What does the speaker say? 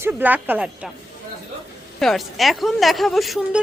Black কালারটা। এখন দেখাবো সুন্দর।